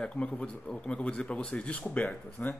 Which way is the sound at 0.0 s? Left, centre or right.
Centre.